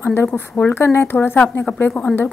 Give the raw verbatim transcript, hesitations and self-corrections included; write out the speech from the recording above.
अंदर को फोल्ड करना है, थोड़ा सा अपने कपड़े को अंदर।